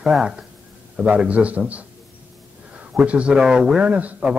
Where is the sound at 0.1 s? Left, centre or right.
Centre.